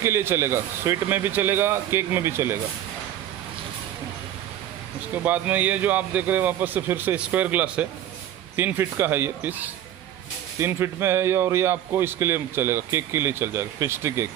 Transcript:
के लिए चलेगा, स्वीट में भी चलेगा, केक में भी चलेगा। उसके बाद में ये जो आप देख रहे हैं वापस से फिर से स्क्वायर ग्लास है, 3 फीट का है ये पीस, 3 फीट में है ये, और ये आपको इसके लिए चलेगा, केक के लिए चल जाएगा, पेस्ट्री केक।